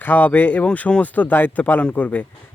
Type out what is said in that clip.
খাওয়াবে এবং সমস্ত দায়িত্ব পালন করবে।